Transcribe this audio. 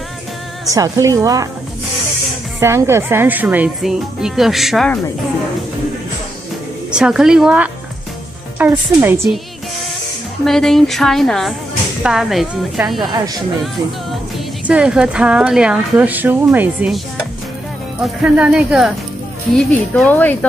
巧克力蛙，三个30美金，一个12美金。巧克力蛙24美金，Made in China 8美金，三个20美金。这盒糖两盒15美金。我看到那个比比多味。